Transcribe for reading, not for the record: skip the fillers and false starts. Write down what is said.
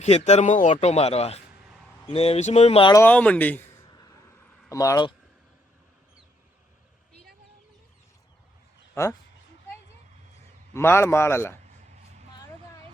ખેતરમાં ઓટો મારવા ને વિશુ મમ્મી માળો આવવા મંડી. માળો, હા, માળ માળ અલા.